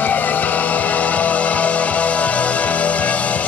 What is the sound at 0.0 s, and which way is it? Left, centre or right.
Music, left.